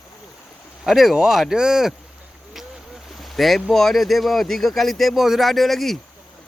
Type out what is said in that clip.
Ada? Oh, ada. Tebor ada, tebor. Tiga kali tebor sudah ada lagi.